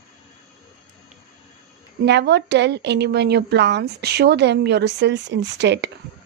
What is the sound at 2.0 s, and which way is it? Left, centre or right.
A woman's voice, right.